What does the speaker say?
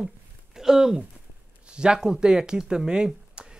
amo, já contei aqui também.